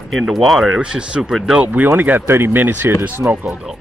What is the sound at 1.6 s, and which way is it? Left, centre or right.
Speech, right.